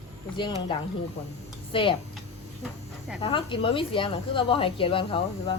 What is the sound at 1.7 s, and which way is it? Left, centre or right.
Speech, centre.